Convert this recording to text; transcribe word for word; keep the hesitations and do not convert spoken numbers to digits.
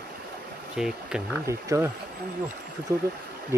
Chế cần nó để chơi. Ui chú chú chú.